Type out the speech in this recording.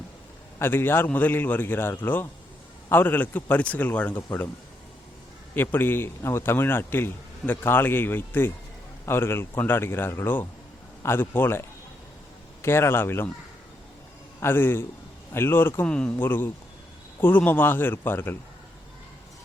அதில் யார் முதலில் வருகிறார்களோ அவர்களுக்கு பரிசுகள் வழங்கப்படும். எப்படி நம்ம தமிழ்நாட்டில் இந்த காளையை வைத்து அவர்கள் கொண்டாடுகிறார்களோ அதுபோல கேரளாவிலும் அது எல்லோருக்கும் ஒரு குழுமமாக இருப்பார்கள்.